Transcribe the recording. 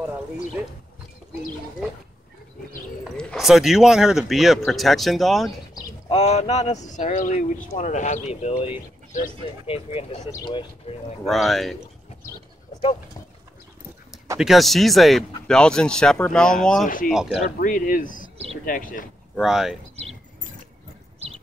Leave it. Leave it. Leave it. So do you want her to be a protection dog? Not necessarily. We just want her to have the ability, just in case we get into a situation or anything like that. Right. Let's go. Because she's a Belgian Shepherd Malinois? Yeah, so her breed is protection. Right.